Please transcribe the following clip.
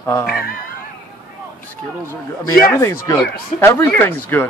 Skittles are good. I mean, everything's good. Yes. Everything's good.